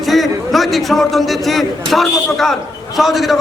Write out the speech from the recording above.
নৈতিক সমর্থন দিচ্ছি, সর্বপ্রকার সহযোগিতা।